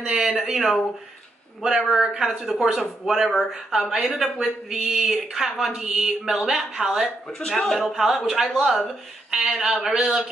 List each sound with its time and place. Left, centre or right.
0.0 s speech: centre
0.5 s speech: centre
1.6 s speech: centre
7.3 s speech: centre
7.8 s speech: centre